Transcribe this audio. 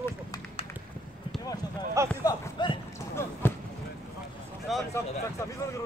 Сам, сам, сам, извън.